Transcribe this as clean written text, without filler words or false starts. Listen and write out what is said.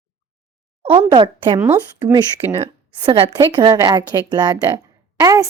14 Temmuz Gümüş Günü. Sıra tekrar erkeklerde. Eğer